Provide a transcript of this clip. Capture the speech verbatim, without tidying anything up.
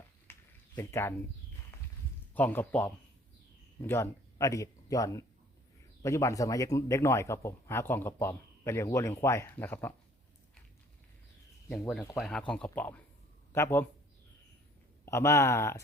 เป็นการ คล้องกระป๋อม ย้อนอดีตย้อน ปัจจุบันสมัยเด็กหน่อยครับผมหาของกระป๋อมไปเลี้ยงวัวเลี้ยงควายนะครับเนาะ เลี้ยงวัวเลี้ยงควายหาของกระป๋อม ครับผม เอามา